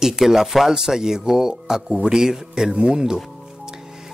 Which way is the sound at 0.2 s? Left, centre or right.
Centre.